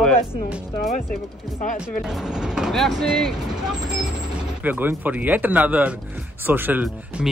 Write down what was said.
L'envoie sinon, je te l'envoie, c'est beaucoup plus sympa. Tu veux Merci. We are going for yet another social.